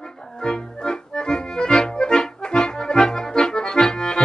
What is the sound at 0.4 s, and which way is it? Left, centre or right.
Accordion, left.